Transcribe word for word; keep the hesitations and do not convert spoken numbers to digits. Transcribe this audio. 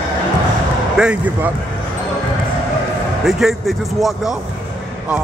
They ain't give up. They gave, they just walked off.